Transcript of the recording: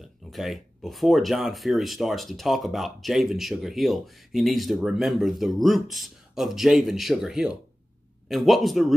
Okay? Before John Fury starts to talk about Javan Sugar Hill, he needs to remember the roots of Javan Sugar Hill. And what was the